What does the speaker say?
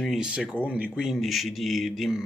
Secondi, 15 di